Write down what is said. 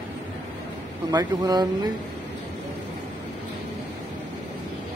Microphone আননি।